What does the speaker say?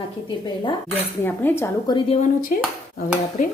નાખીએ તે પહેલાં ગેસને આપણે ચાલુ કરી દેવાનો છે. હવે આપણે